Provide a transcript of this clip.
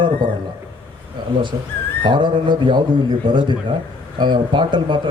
ಬರಲ್ಲ ಅಲ್ವಾ sir? Horror ಅನ್ನೋದು ಯಾವುದು ಇಲ್ಲಿ ಬರೋದಿಲ್ಲ. ಪಾಟಲ್ಲಿ ಮಾತ್ರ.